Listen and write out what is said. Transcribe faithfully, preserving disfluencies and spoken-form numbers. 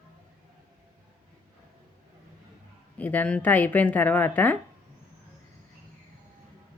ఇదంతా అయిపోయిన తర్వాత.